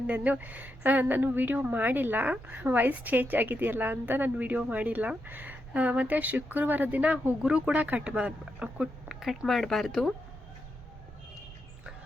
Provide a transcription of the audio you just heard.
ನಾನು ವೀಡಿಯೋ ಮಾಡಿಲ್ಲ, voice change ಆಗಿದೆಯಲ್ಲ ಅಂತ ನಾನು ವೀಡಿಯೋ ಮಾಡಿಲ್ಲ. ಮತ್ತು ಶುಕ್ರವಾರ ದಿನ ಉಗುರು ಕೂಡ ಕಟ್ ಮಾಡಬಾರ್ದು.